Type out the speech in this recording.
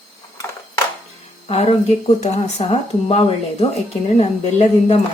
ಆರೋಗ್ಯಕ್ಕೂ ಸಹ ತುಂಬ ಒಳ್ಳೆಯದು, ಏಕೆಂದರೆ ನಾನು ಬೆಲ್ಲದಿಂದ.